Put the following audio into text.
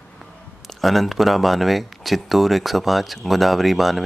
Anantapura 92, Chittoor 105, Godavari 92।